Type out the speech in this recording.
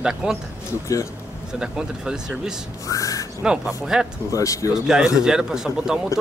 Dá conta? Do quê? Você dá conta de fazer serviço? Não, papo reto. Eu acho que eu Os piá, eles vieram pra só botar o motor.